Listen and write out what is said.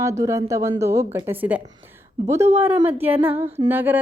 ದುರಂತವೊಂದು ಘಟಿಸಿದೆ. ಬುಧವಾರ ಮಧ್ಯಾಹ್ನ ನಗರ.